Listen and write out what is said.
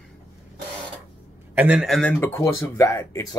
And then because of that, it's